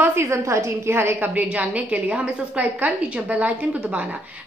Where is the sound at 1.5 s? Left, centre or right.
Right.